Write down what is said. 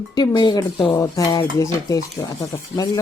ఉట్టి మీగడతో తయారు చేసే టేస్ట్ అదొక స్మెల్.